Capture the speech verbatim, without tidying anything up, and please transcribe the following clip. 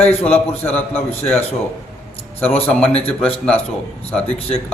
काही सोलापूर शहरातला विषय असो, सर्वसामान्याचे प्रश्न असो, सादिक शेख.